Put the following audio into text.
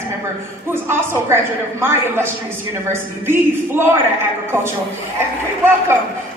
Member who is also a graduate of my illustrious university, the Florida Agricultural. And we welcome